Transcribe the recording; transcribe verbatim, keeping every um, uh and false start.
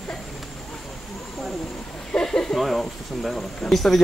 No jo, už to sem běhal. Místo viděl.